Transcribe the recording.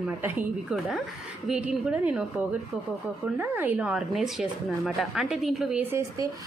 అనమాట. ఇవి కూడా, వీటిని కూడా నేను పోగొట్టుకోకుండా ఇలా ఆర్గనైజ్ చేసుకున్నాను అనమాట. అంటే దీంట్లో వేసేస్తే